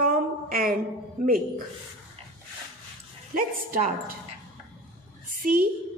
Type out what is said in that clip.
Tom and Mick. Let's start. See.